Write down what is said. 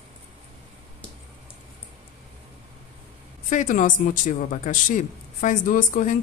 Feito o nosso motivo abacaxi, faz duas correntinhas.